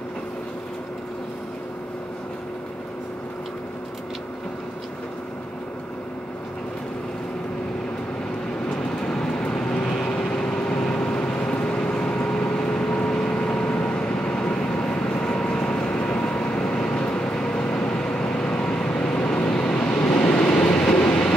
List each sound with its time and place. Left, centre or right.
9.0 s vehicle: centre
20.8 s train: left